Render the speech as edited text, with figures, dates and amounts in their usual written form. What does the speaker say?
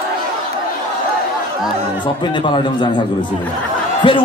सबै नेपाल आइडलमा जाने खालको रहेछ। फेरि।